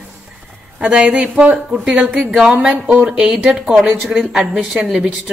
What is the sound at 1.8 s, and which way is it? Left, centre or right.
Speech, centre.